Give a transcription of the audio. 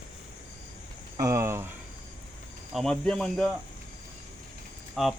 ఆ మధ్యమంగా ఆ.